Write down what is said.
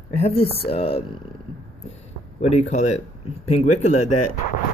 I have this, what do you call it, pinguicula that